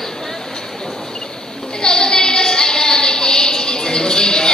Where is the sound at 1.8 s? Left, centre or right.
Left.